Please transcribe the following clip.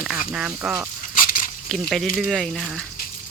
อาบน้ำก็ กินไปเรื่อยๆนะคะ